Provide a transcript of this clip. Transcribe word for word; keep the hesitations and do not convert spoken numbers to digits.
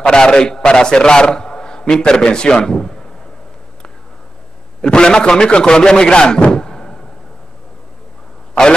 Para, para cerrar mi intervención. El problema económico en Colombia es muy grande. Habla